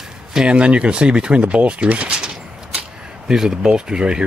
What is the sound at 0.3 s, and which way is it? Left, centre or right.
Speech, centre.